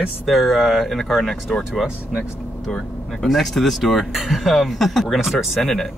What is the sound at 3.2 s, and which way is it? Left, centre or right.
Speech, centre.